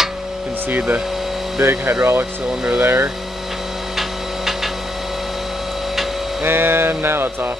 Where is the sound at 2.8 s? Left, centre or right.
Right.